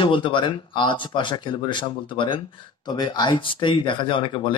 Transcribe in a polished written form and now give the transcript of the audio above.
বলতে পারেন, আজ পাশা খেলবো রে শ্যাম বলতে পারেন, তবে আইজটাই দেখা যায় অনেকে বলে।